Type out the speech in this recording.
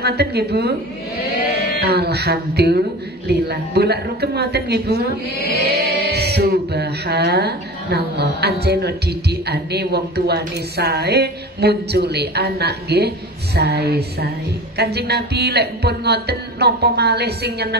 Ngoten nggih, Bu? Alhamdulillah. Bulak rukem ngoten nggih, Bu? Subhanallah. Ancene didikane wong tuane sae, muncule anak nggih sae-sae. Kanjeng Nabi lek pun ngoten napa malih sing nyeneng.